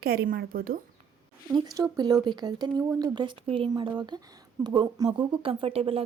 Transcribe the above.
Carry ಮಾಡ್ಬೋದು. Next pillow ಬೇಕಾಗುತ್ತೆ. ನೀವು ಒಂದು ಬ್ರೆಸ್ಟ್ ಫೀಡಿಂಗ್ ಮಾಡುವಾಗ ಮಗುಗೂ ಕಂಫರ್ಟೇಬಲ್.